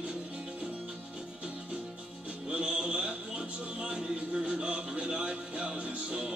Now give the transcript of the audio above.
When all at once a mighty herd of red-eyed cows he saw.